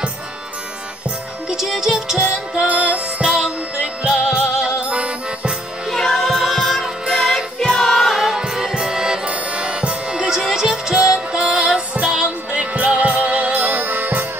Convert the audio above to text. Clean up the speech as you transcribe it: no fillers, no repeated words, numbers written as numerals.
Gdzie dziewczęta z tamtych lat? Jak te kwiaty. Gdzie dziewczęta z tamtych lat?